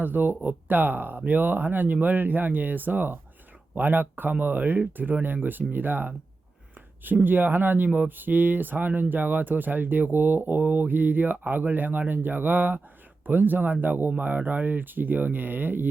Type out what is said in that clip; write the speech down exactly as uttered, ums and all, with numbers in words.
하나도 없다며 하나님을 향해서 완악함을 드러낸 것입니다. 심지어 하나님 없이 사는 자가 더 잘되고 오히려 악을 행하는 자가 번성한다고 말할 지경에.